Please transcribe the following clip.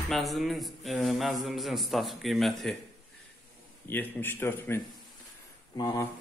Mənzilimizin start qiyməti 74 min manatdır.